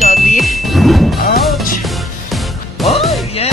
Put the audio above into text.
Daddy. Ouch! Oh, yeah!